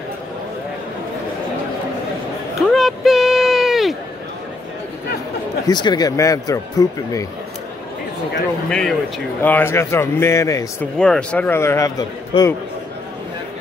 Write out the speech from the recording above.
Grumpy! He's gonna get mad and throw poop at me. He's gonna throw mayo at you. Oh, he's gonna throw mayonnaise. The worst. I'd rather have the poop.